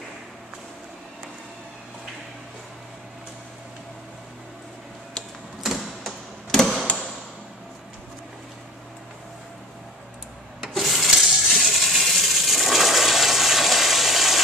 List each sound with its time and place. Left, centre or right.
5.6 s printer: centre
10.7 s water: centre